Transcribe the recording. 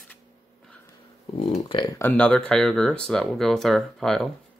Ooh, okay, another Kyogre, so that will go with our pile.